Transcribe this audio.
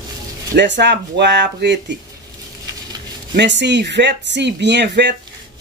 Lè sa, bwa a ap rete. Men si i vèt, si i byen vèt.